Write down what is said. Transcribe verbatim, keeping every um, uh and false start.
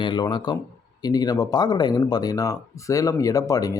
நேயர்களே வணக்கம். இன்றைக்கி நம்ம பார்க்குற இடம் எங்கேன்னு பார்த்தீங்கன்னா சேலம் எடப்பாடிங்க.